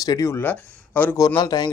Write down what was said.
ஷெடியூலில் அவருக்கு ஒரு நாள் டைம்.